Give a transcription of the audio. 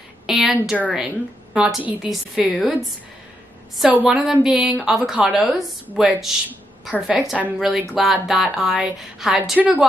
and during, not to eat these foods. So one of them being avocados, which perfect. I'm really glad that I had tuna.